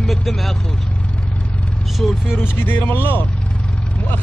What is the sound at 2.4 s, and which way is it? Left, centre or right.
Speech, left.